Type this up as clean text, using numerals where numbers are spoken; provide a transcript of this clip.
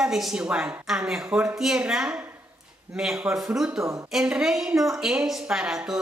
Desigual. A mejor tierra, mejor fruto. El reino es para todos.